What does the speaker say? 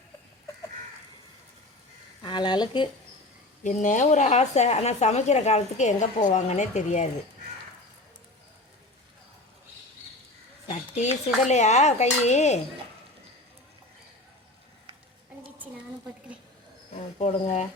ஆளாளுக்கு என்ன ஒரு ஆசை. ஆனால் சமைக்கிற காலத்துக்கு எங்கே போவாங்கன்னே தெரியாது. சட்டி சுடலையா கை? வந்துச்சு, நானும் போட்டுக்கிறேன். போடுங்க.